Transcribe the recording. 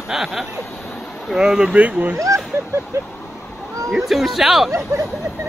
Oh, the big one. You too short.